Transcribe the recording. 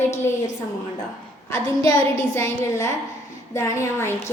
ഈ ഒരു സംഭവം ഉണ്ടോ, അതിന്റെ ആ ഒരു ഡിസൈനിലുള്ള ഇതാണ് ഞാൻ വാങ്ങിക്കുക.